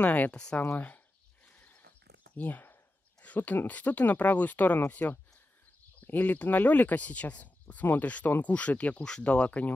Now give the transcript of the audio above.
Это самое. И что ты на правую сторону все? Или ты на Лёлика сейчас смотришь, что он кушает, я кушать дала коню.